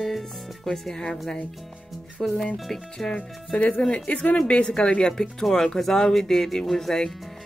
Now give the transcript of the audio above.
Of course, you have like full length picture. So it's gonna basically be a pictorial, because all we did, it was like